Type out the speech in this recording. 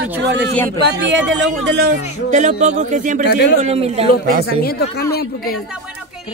Sugar de siempre. Papi es de los pocos que siempre siguen con la humildad. Los pensamientos cambian porque...